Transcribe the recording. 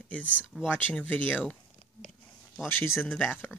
Is watching a video while she's in the bathroom.